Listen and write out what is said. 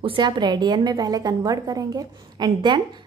उसे आप रेडियन में पहले कन्वर्ट करेंगे एंड then.